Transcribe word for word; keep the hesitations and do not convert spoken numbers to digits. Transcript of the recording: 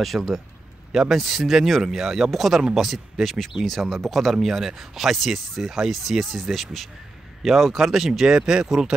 Anlaşıldı. Ya ben sinirleniyorum ya. Ya bu kadar mı basitleşmiş bu insanlar? Bu kadar mı yani haysiyetsiz, haysiyetsizleşmiş? Ya kardeşim C H P kurultayı.